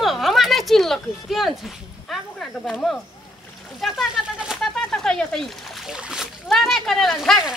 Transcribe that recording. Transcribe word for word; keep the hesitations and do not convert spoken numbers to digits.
हमरा नहि चिन्हलकै, केहन छै। आब ओकरा देबै हम जतऽ जतऽ जतऽ ततऽ ततऽ एतै लड़ाइ करै लए झगड़ा।